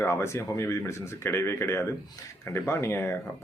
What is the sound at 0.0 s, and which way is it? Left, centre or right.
A man's voice, left.